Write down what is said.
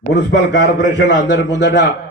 Municipal corporation అందరి ముందట.